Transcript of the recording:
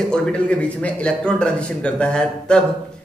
Orbital के बीच में electron transition करता है तब।